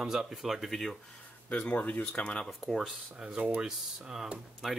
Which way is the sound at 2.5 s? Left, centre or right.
Centre.